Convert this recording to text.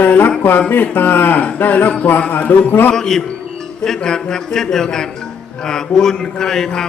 ได้รับความเมตตาได้รับความอนุเคราะห์ ก็อิ่มเช่นกันครับเช่นเดียวกัน บุญใครทำ